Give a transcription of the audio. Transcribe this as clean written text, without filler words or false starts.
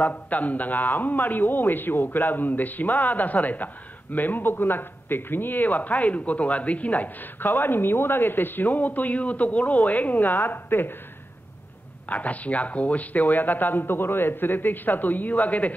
ったんだが、あんまり大飯を食らうんで島出された。面目なくって国へは帰ることができない。川に身を投げて死のうというところを縁があって、私がこうして親方のところへ連れてきたというわけで。